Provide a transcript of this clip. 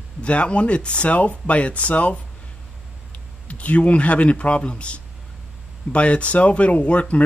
That one itself, by itself, you won't have any problems. By itself, it'll work.